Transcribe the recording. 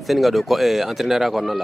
Sani ka don entraîneur kɔnɔna la.